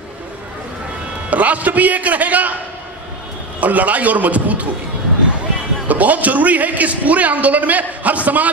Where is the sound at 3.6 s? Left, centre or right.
Right.